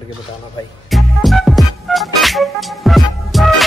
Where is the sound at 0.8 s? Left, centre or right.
Centre.